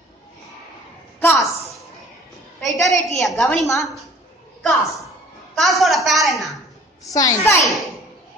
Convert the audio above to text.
Cos. ரைட்டா right இல்லையா? கவனிமா. Cos, காசோட பேர் என்ன? Sin. Sign.